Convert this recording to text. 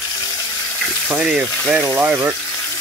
There's plenty of fat all over it.